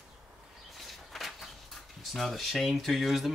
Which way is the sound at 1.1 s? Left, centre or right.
Centre.